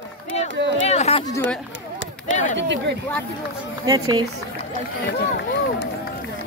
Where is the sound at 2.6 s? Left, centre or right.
Right.